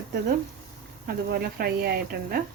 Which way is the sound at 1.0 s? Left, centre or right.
Right.